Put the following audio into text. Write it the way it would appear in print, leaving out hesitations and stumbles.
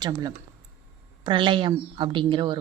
திருச்சிற்றம்பலம். பிரளயம் அப்படிங்கிற ஒரு